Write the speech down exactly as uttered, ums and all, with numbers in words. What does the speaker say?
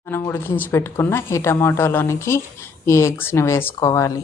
మనం ఉడికించి పెట్టుకున్న ఈ టమాటోలోనికి ఈ ఎగ్స్ని వేసుకోవాలి.